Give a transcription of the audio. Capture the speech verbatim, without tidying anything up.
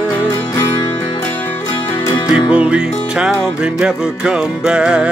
When people leave town, they never come back.